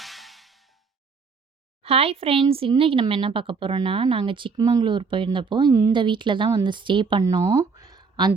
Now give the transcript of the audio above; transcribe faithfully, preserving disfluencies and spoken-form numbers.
Hi friends, இன்றைக்கி நம்ம என்ன பார்க்க போகிறோன்னா, நாங்கள் சிக்மங்களூர் போயிருந்தப்போ இந்த வீட்டில் தான் வந்து ஸ்டே பண்ணோம். அந்த.